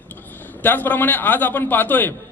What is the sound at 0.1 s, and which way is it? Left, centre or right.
A man's voice, left.